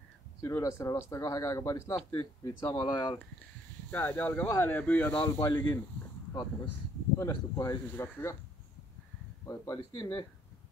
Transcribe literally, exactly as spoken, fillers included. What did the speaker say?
Sinu ülesanne lasta kahe käega pallist lahti, viid samal ajal käed jalga vahele ja püüad all palli kinni. Vaatame, kas õnnestub kohe esimese katsega. Hoiad pallist kinni.